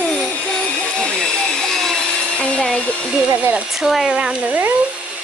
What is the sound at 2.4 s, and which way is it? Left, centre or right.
Hair dryer, left.